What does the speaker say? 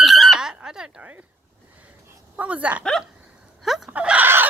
Was that? I don't know. What was that? Huh?